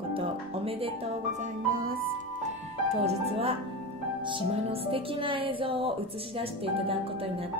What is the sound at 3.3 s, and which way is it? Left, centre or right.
Speech, right.